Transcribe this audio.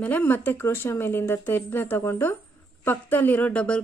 ಮೇಲೆ ಮತ್ತೆ ಕ್ರೋಶ ಮೇಲಿಂದ ಥ್ರೆಡ್ನ ತಗೊಂಡು ಪಕ್ಕದಲ್ಲಿರೋ ಡಬಲ್.